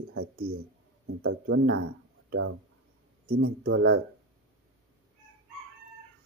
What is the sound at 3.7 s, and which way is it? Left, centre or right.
Speech, right.